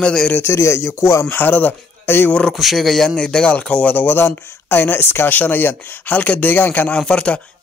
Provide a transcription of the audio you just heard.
Eritrea iyo kuwa Amxaarada ayay wararku sheegayaan inay dagaalka wada wadaan ayna iskaashanayaan, halka deegaankan Canfarta.